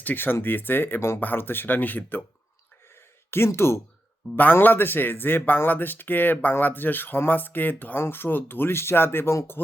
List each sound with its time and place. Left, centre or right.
0.0 s speech: left
3.2 s speech: left
4.4 s speech: left